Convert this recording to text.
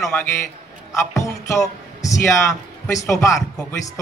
Ma che appunto sia questo parco,